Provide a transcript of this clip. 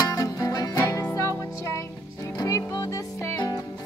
One day this all will change, treat people the same.